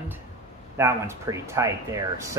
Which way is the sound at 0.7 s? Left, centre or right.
Centre.